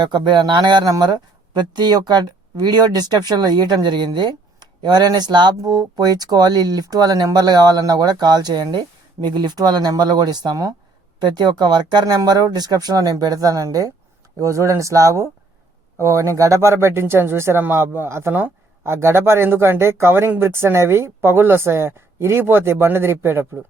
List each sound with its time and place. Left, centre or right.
0.0 s speech: right
0.9 s speech: right